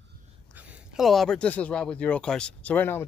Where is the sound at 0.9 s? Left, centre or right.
Centre.